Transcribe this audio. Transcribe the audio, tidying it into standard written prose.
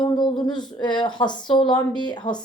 Zorunda olduğunuz hasta olan bir hasta.